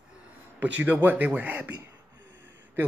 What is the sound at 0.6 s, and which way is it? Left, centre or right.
Speech, right.